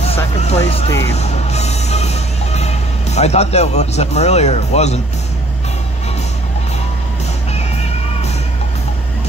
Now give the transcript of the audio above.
Second place team. I thought that was something earlier. It wasn't.